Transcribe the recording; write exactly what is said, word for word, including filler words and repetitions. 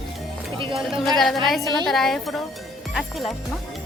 এদিকে তোমরা যারা যারা আইছো না তারা আয় পড়ো, আজকে লাস্ট না।